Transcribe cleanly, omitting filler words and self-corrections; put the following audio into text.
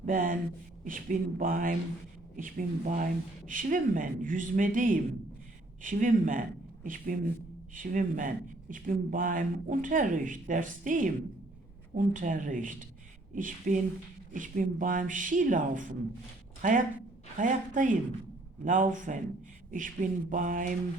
Ich bin beim Schwimmen, yüzmedeyim. Schwimmen, ich bin Schwimmen. Ich bin beim Unterricht, dersteyim. Unterricht. Ich bin beim Skilaufen. Kayaktayım. Laufen. Ich bin beim